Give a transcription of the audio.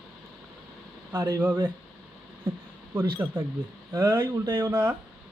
আর এইভাবে পরিষ্কার থাকবে। এই উল্টাইও না।